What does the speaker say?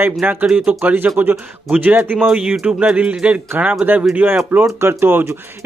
ના કર્યું તો કરી શકો છો. ગુજરાતીમાં હું યુટ્યુબના રિલેટેડ ઘણા બધા વિડીયો અપલોડ કરતો હોઉં છું.